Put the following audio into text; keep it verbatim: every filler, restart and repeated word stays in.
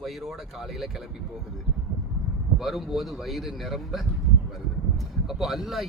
வயிறோட காலையில் கிளம்பி போகுது, வரும்போது வயிறு நிரம்ப வருது. அப்போ அல்லாஹ்.